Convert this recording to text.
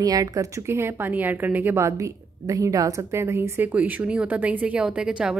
Add कर चुके हैं। पानी ऐड करने के बाद भी दही डाल सकते हैं, दही से कोई इशू नहीं होता। दही से क्या होता है कि चावल।